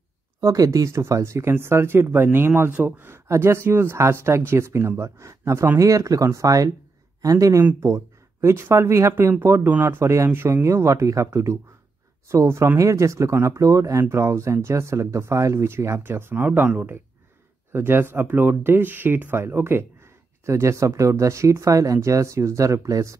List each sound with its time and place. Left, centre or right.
0.4 s speech: right
3.3 s speech: right
7.8 s speech: right
20.4 s speech: right